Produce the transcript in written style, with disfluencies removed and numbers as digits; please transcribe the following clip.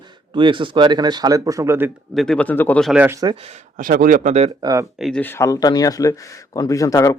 Two x square. এখানে সালের প্রশ্নগুলো দেখতেই পাচ্ছেন যে কত সালে আসছে। আশা করি আপনাদের এই যে সালটা নিয়ে আসলে কনফিউশন থাকার।